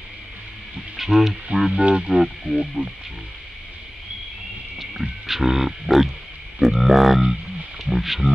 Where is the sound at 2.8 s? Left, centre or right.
Right.